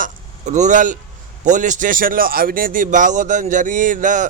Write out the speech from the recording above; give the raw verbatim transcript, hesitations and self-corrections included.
Rural police స్టేషన్లో అవినీతి భాగోతం జరిగిన.